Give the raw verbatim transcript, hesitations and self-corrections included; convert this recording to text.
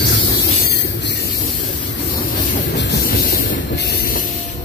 (no speech)